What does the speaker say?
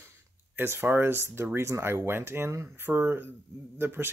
As far as the reason I went in for the procedure,